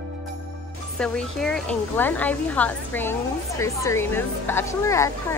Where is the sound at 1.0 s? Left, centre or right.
Centre.